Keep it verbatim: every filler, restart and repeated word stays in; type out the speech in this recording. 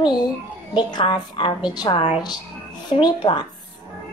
three because of the charge three plus.